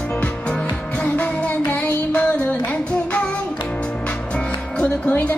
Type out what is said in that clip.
変わらないものなんてない。この恋の。